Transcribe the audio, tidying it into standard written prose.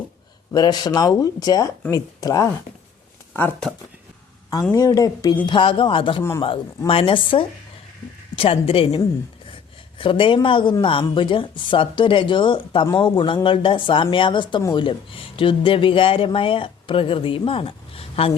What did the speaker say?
വൃഷ്ണൗ ച മിത്ര. അർത്ഥം: അങ്ങയുടെ പിൻഭാഗം അധർമ്മമാകുന്നു, മനസ്സ് ചന്ദ്രനും ഹൃദയമാകുന്ന അംബുജം സത്വരജോ തമോ ഗുണങ്ങളുടെ സാമ്യാവസ്ഥ മൂലം രുദ്രവികാരമായ പ്രകൃതിയുമാണ്.